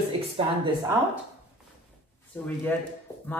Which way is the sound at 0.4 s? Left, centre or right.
Centre.